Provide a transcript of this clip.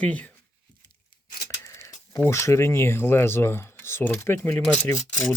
По ширині леза 45 мм, по